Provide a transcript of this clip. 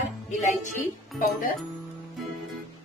इलायची पाउडर।